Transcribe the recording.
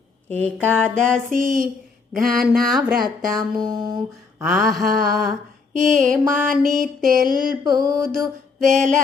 ఏకాదశి ఘన వ్రతము ఆహా ఏమాని తెల్పుదు.